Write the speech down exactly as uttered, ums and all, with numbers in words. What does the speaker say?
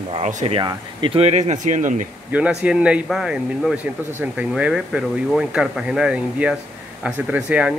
Wow, sería. ¿Y tú eres nacido en dónde? Yo nací en Neiva en mil novecientos sesenta y nueve, pero vivo en Cartagena de Indias hace trece años.